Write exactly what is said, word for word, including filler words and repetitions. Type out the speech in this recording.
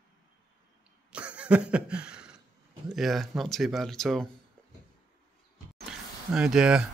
Yeah, not too bad at all. Oh dear.